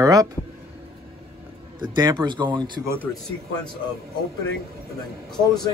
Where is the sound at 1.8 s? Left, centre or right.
Centre.